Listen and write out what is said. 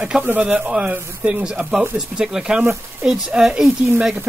A couple of other things about this particular camera. It's 18 megapixel.